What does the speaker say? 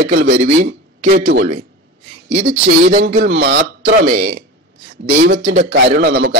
അടുക്കൽ വരുവീൻ, കേട്ടുകൊള്ളുവീൻ. ഇത് ചെയ്തെങ്കിൽ മാത്രമേ ദൈവത്തിന്റെ കരുണ നമുക്ക്